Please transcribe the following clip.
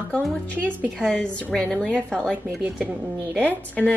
Going with cheese because randomly I felt like maybe it didn't need it. And then